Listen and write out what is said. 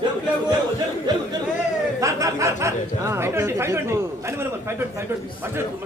Sir, sir, sir, sir. 520, 520. 520, 520.